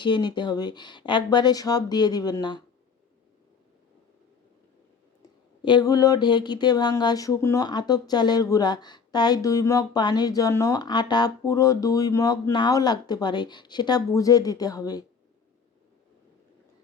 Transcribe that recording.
নিতে হবে, একবারে সব দিয়ে দিবেন না। এগুলো ঢেকিতে ভাঙ্গা শুকনো আতপ চালের গুঁড়া, তাই 2 মগ পানির জন্য আটা পুরো 2 মগ নাও লাগতে পারে, সেটা বুঝে দিতে হবে।